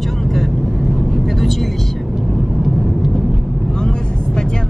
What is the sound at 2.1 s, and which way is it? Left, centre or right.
Vehicle, centre.